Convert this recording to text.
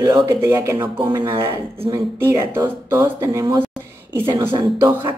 Luego que te diga que no come nada, es mentira. Todos tenemos y se nos antoja.